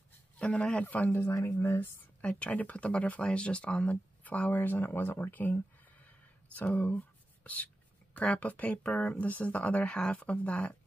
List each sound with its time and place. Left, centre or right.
0.4 s speech: left
2.2 s speech: left
5.3 s speech: left
9.2 s speech: left
9.8 s speech: centre